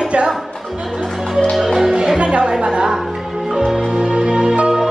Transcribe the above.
獎，一陣有禮物啊！